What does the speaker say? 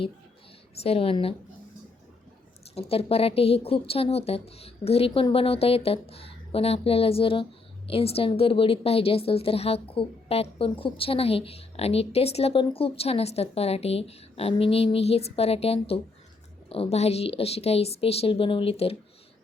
सर्वांना. तर पराठे हे खूप छान होतात, घरी पण बनवता येतात, पण आपल्याला जर इन्स्टंट गडबडीत पाहिजे असेल तर हा खूप पॅक पण खूप छान आहे आणि टेस्टला पण खूप छान असतात पराठे. आम्ही नेहमी हेच पराठे आणतो, भाजी अशी काही स्पेशल बनवली तर.